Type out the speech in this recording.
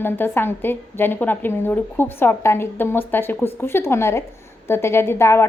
नंतर सांगते, जेणेकरून आपली मेंदूवडे खूप सॉफ्ट आणि एकदम मस्त असे खुसखुशीत होणार आहेत. तर त्याच्या आधी डाळ.